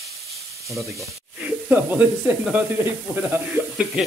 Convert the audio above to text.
Un ratico. No puede ser, no la tiréis fuera, porque